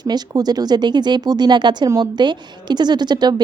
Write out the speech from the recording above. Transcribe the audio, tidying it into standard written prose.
Mesh খুঁজে টুজে দেখি যে এই পুদিনা গাছের মধ্যে কিছু ছোট ছোট।